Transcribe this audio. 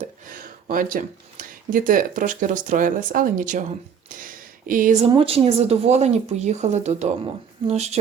Отже, діти трошки розстроїлись, але нічого. І замучені, задоволені поїхали додому. Ну що.